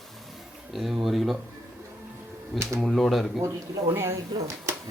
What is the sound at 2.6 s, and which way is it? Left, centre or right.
Speech, right.